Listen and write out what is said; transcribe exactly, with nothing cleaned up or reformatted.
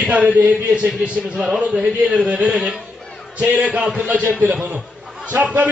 Bir tane de hediye çekilişimiz var. Onun da hediyeleri de verelim. Çeyrek altında cep telefonu. Şapka.